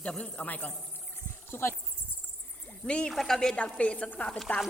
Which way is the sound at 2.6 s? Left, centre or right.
Centre.